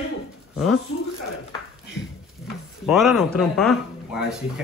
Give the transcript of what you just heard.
Hã? Bora não, trampar?